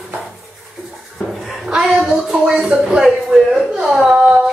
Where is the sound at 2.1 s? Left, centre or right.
Centre.